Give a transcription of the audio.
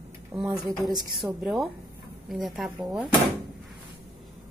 Umas verduras que sobrou, ainda tá boa.